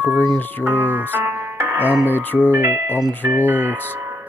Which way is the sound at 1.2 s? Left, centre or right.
Right.